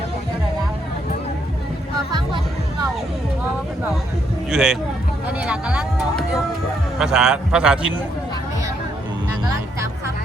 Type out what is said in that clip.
พอฟังเพิ่นเว้าหูว่าเพิ่นเว้า อยู่ไส ตอนนี้ล่ะกำลังงงอยู่ ภาษาถิ่น กำลังจำคำ